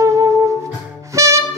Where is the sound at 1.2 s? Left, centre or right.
Right.